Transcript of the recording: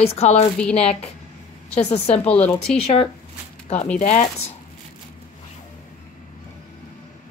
Color V-neck, just a simple little t-shirt. Got me that.